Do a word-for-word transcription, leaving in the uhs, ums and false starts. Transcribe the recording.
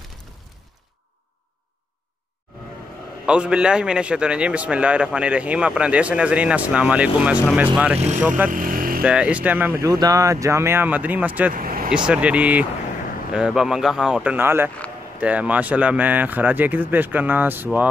औज़ुबिल्लाहि मिनश-शैतानिर्रजीम, बिस्मिल्लाहिर्रहमानिर्रहीम। अपना देश नाज़रीन अस्सलाम वालेकुम। मैं सुना मेज़बान रहीम शौकत। ते इस टाइम मैं मौजूद हाँ जामिया मदनी मस्जिद, इस जेह्ड़ी बाबा मंगा खां होटल नाल है। ते माशाअल्लाह मैं खराज अकीदत पेश करना सवाब।